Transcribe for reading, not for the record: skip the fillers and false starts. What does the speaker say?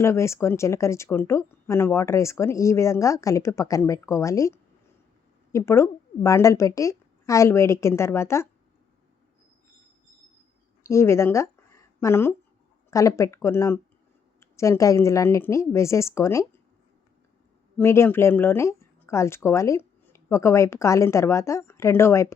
వేసుకొని చిలకరించుకుంటూ మనం వాటర్ వేసుకొని ఈ విధంగా కలిపి పక్కన పెట్టుకోవాలి. ఇప్పుడు బాండలు పెట్టి ఆయిల్ వేడెక్కిన తర్వాత ఈ విధంగా మనము కలిపి పెట్టుకున్న శనక్కాయ గింజలన్నింటినీ వేసేసుకొని మీడియం ఫ్లేమ్లోనే కాల్చుకోవాలి. ఒకవైపు కాలిన తర్వాత రెండో వైపు.